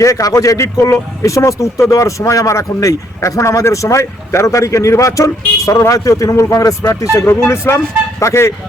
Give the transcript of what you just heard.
কে কাগজ এডিট করলো, এই সমস্ত উত্তর দেওয়ার সময় আমার এখন নেই। এখন আমাদের সময় 13 তারিখে নির্বাচন। সর্বভারতীয় তৃণমূল কংগ্রেস প্রার্থী শেখ রবিউল ইসলাম, তাকে